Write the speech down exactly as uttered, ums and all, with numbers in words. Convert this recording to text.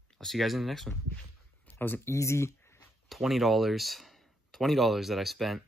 I'll see you guys in the next one. That was an easy twenty dollars, twenty dollars that I spent.